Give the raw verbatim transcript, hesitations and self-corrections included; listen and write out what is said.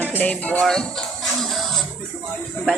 Flavor.